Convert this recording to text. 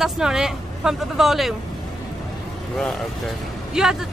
That's not it. Pump up the volume. Right, okay. You had